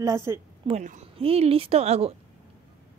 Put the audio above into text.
Bueno, y listo, hago.